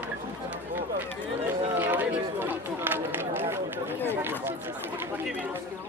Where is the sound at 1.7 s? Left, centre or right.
Right.